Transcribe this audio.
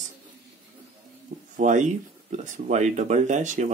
Y plus y double dash, ये।